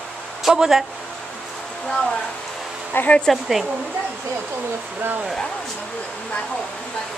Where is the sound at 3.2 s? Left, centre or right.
Centre.